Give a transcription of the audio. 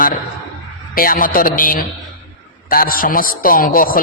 কেয়ামতর দিন তার সমস্ত অঙ্গ।